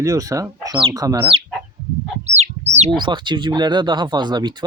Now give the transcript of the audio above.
Biliyorsa şu an kamera, bu ufak civcivlerde daha fazla bit var.